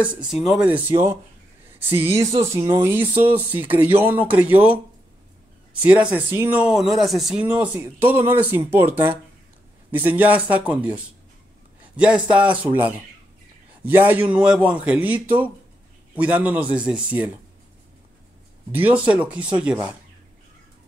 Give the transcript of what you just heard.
Si no obedeció, si hizo, si no hizo, si creyó o no creyó, si era asesino o no era asesino, si todo no les importa. Dicen, ya está con Dios, ya está a su lado, ya hay un nuevo angelito cuidándonos desde el cielo. Dios se lo quiso llevar.